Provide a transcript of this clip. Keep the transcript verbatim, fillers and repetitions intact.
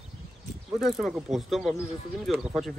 Vă dați seama că postăm, v-am zis o sută de mii de ori, că facem.